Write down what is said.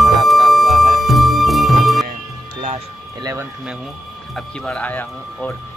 हरा भरा हुआ है। मैं क्लास 11th में हूँ, अब की बार आया हूँ और।